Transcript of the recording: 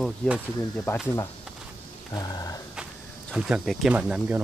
이어지고 이제 마지막 정작 몇 개만 남겨놓고.